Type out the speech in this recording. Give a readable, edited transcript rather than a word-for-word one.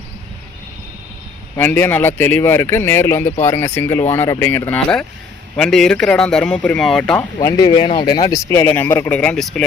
வண்டியும் நல்லா தெளிவாக இருக்குது. நேரில் வந்து பாருங்கள். சிங்கிள் ஓனர் அப்படிங்கிறதுனால. வண்டி இருக்கிற இடம் தருமபுரி மாவட்டம். வண்டி வேணும் அப்படின்னா டிஸ்பிளேல நம்பர் கொடுக்குறோம். டிஸ்பிளே.